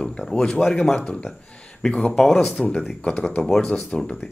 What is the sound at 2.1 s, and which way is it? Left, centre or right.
Speech, centre.